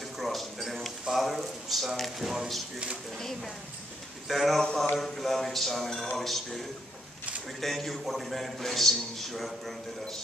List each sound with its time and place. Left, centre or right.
0.2 s a sound: centre
4.3 s a man's voice: centre
7.6 s a man's voice: centre